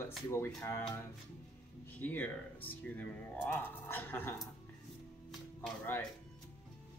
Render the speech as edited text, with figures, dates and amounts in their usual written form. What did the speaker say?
Let's see what we have here. Excuse me. All right.